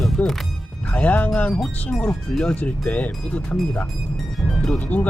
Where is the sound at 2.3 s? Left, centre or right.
Left.